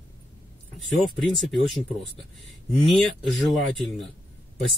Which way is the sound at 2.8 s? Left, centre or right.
Centre.